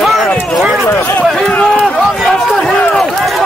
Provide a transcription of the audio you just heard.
Up the hill!